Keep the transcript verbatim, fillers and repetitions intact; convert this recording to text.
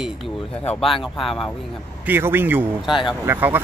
อยู่แถวๆบ้านเขาพามาวิ่งครับ พี่เขาวิ่งอยู่ ใช่ครับผม แล้วเขาก็